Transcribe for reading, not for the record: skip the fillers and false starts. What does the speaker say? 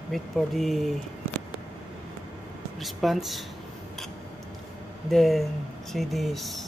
Wait for the response. Then see this.